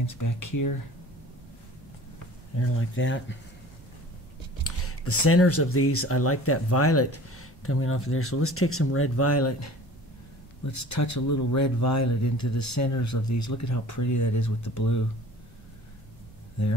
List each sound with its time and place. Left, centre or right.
0.0 s speech: left
2.5 s speech: left
4.6 s speech: left